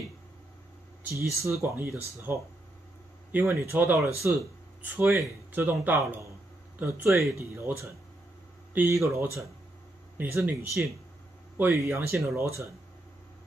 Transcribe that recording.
集思广益的时候，因为你抽到的是翠这栋大楼的最底楼层，第一个楼层，你是女性，位于阳性的楼层。